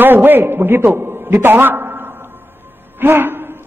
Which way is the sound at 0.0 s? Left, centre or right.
Right.